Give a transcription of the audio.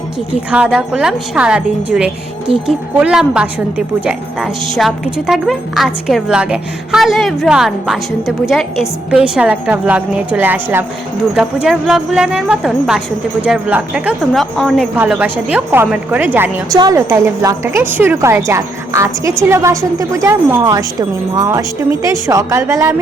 কি কি খাওয়া দাওয়া করলাম সারাদিন জুড়ে, কি কি করলাম বাসন্তী পূজায়, তার সব কিছু থাকবে আজকের ভ্লগে। হ্যালো এভরিওয়ান, বাসন্তী পূজার স্পেশাল একটা ভ্লগ নিয়ে চলে আসলাম। দুর্গাপূজার ভ্লগগুলোর মতন বাসন্তী পূজার ভ্লগটাকেও তোমরা অনেক ভালোবাসা দিও, কমেন্ট করে জানিও। চলো তাইলে ভ্লগটাকে শুরু করা যাক। আজকে ছিল বাসন্তী পূজার মহা অষ্টমী। মহা অষ্টমীতে সকালবেলা আমি